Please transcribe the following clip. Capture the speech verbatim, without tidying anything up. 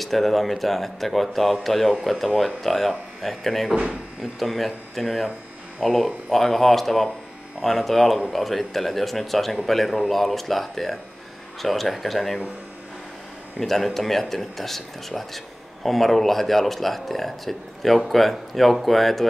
Pisteitä tai mitään, että koittaa auttaa joukkuetta voittaa ja ehkä niin kuin nyt on miettinyt ja ollut aika haastava aina toi alkukausi itselle, että jos nyt saisi niin kuin pelin rullaa alusta lähtien, se olisi ehkä se, niin kuin, mitä nyt on miettinyt tässä, että jos lähtisi homma rullaa heti alusta lähtien, että sit joukkueen, joukkueen etu.